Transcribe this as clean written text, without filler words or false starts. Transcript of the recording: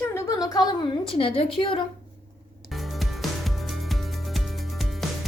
Şimdi bunu kalıbımın içine döküyorum.